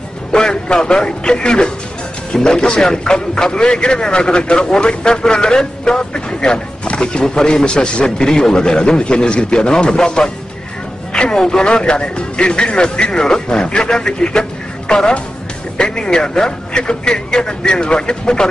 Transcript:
O esnada kesildi. Kimden kesildi? Kadroya giremeyen arkadaşlara, oradaki personellere dağıttık biz yani. Peki bu parayı mesela size biri yolladı herhalde, değil mi? Kendiniz gidip bir yerden almadınız. Vallahi kim olduğunu yani biz bilmiyoruz. He. Bize dendi ki işte para emin yerde çıkıp geldiğiniz vakit bu para.